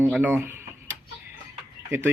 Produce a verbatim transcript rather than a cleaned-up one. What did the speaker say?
Ano, ito.